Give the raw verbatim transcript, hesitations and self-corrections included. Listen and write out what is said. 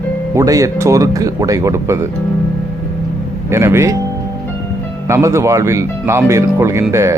உடையற்றோருக்கு உடை கொடுப்பது. எனவே நமது வாழ்வில் நாம் மேற்கொள்கின்ற.